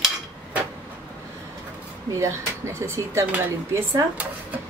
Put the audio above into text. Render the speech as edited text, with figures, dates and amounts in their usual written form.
Mira, necesitan una limpieza.